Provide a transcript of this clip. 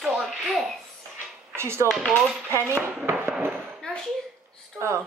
Stole this. She stole a whole penny? No, she stole. Oh.